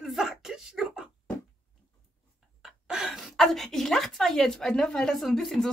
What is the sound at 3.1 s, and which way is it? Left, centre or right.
Speech, centre.